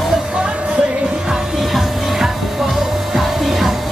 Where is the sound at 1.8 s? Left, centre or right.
Centre.